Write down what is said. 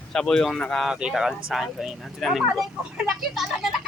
Siya po yung nakakita sa akin kanina. Tinanim ko. Malay ko, nakita na.